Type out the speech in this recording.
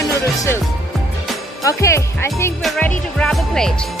Noodle soup. Okay, I think we're ready to grab a plate.